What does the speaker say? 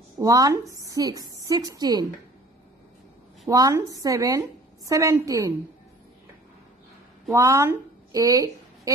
1 6 16, 1 7 17, 1 8.